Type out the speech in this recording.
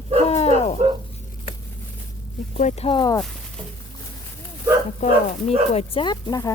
ข้าว มีกล้วยทอด แล้วก็มีก๋วยจั๊บนะคะ